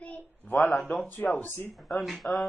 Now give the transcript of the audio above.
Voilà, donc tu as aussi un